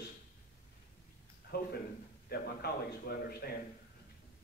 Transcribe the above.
Hoping that my colleagues will understand.